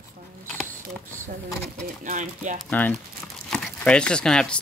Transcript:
5, 6, 7, 8, 9. Yeah. 9. Right, it's just gonna have to.